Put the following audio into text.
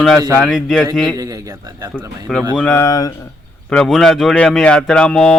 સાનિધ્યથી કઈ જગ્યાએ ગયા હતા જાત્રામાં? પ્રભુના જોડે અમે યાત્રામાં.